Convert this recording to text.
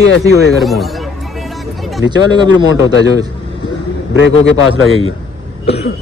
ऐसे ही होएगा रिमोट, नीचे वाले का भी रिमोट होता है जो ब्रेकों के पास लगेगी।